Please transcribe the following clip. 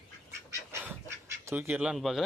தூக்கிடலான்னு பார்க்குறேன்.